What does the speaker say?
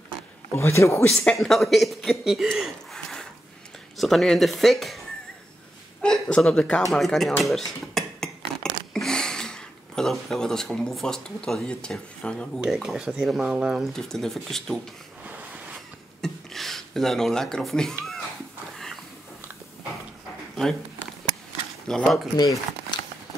Of het nou goed zijn, nou weet ik niet. Staat dat nu in de fik? Dat staat op de camera, kan niet anders. Pas op, want als je moe vast doet, dan zie je het. Ja, Kijk, heeft het helemaal... Het heeft in de fik gestoken. Is dat nou lekker of niet? Nee? Dat lekker? Nee.